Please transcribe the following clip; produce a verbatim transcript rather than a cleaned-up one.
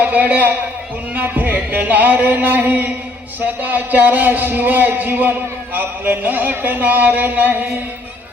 गड्या पुन्हा भेटणार नाही. सदाचाराशिवाय जीवन आपलं नटणार नाही.